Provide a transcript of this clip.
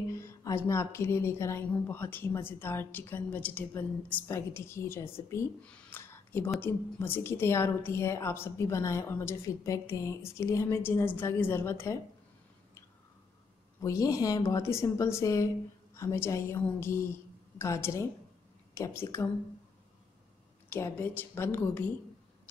आज मैं आपके लिए लेकर आई हूँ बहुत ही मज़ेदार chicken vegetable spaghetti की रेसिपी। ये बहुत ही मज़े की तैयार होती है, आप सब भी बनाएं और मुझे फ़ीडबैक दें। इसके लिए हमें जिन अज्जा की ज़रूरत है वो ये हैं, बहुत ही सिंपल से। हमें चाहिए होंगी गाजरें, कैप्सिकम, कैबेज, बंद गोभी।